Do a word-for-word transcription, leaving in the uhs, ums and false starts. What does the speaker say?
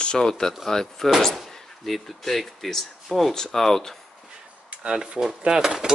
Show that I first need to take these bolts out, and for that.